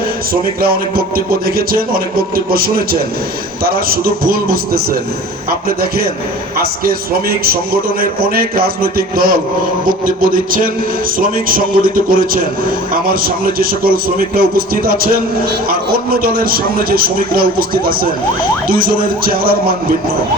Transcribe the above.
শ্রমিকরা অনেক বক্তব্য দেখেছেন, অনেক বক্তব্য শুনেছেন, তারা শুধু ভুল বুঝতেছেন। আপনি দেখেন, আজকে শ্রমিক সংগঠনের অনেক রাজনৈতিক দল বক্তব্য দিচ্ছেন, শ্রমিক সংগঠিত করেছেন। আমার সামনে যে সকল শ্রমিকরা উপস্থিত আছেন আর অন্য দলের সামনে যে শ্রমিকরা উপস্থিত আছেন, দুইজনের চেহারার মান ভিন্ন।